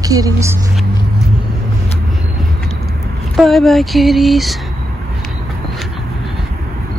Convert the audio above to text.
Kitties. Bye-bye, kitties.